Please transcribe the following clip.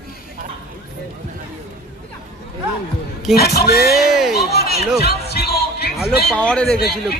Kingsley ভালো ভালো পাওয়ারে রেখেছিল।